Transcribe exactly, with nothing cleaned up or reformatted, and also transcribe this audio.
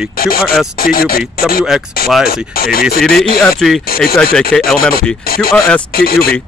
Q R S T U V W X Y Z A B C D E F G H I J K L M N O P Q R S T U V.